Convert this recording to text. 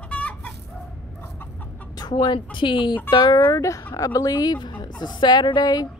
23rd, I believe. It's a Saturday.